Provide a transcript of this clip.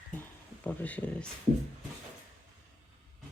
পরে শুয়ে রয়েছে।